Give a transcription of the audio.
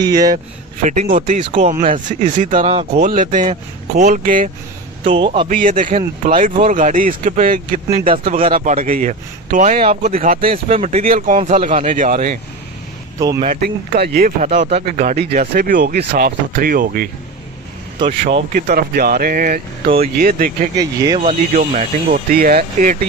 ये फिटिंग होती है, इसको हम इसी तरह खोल लेते हैं। खोल के तो अभी ये देखें प्लाइट 4 गाड़ी, इसके पे कितनी डस्ट वगैरह पड़ गई है। तो आए आपको दिखाते हैं इस पे मटेरियल कौन सा लगाने जा रहे हैं। तो मैटिंग का ये फ़ायदा होता है कि गाड़ी जैसे भी होगी साफ़ सुथरी होगी। तो शॉप की तरफ जा रहे हैं। तो ये देखें कि ये वाली जो मैटिंग होती है 80।